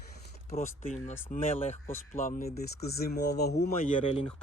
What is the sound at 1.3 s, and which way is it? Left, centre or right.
Speech, left.